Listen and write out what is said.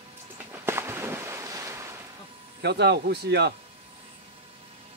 调整好呼吸啊。